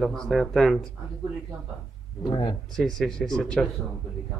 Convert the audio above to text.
Stai attento. Anche quelli di campagna. Sì, certo. Sono quelli.